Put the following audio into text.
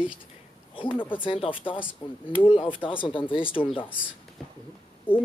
Nicht 100% auf das und 0 auf das und dann drehst du um das. Um